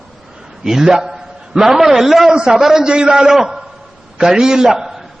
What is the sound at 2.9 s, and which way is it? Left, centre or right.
A man's voice, right.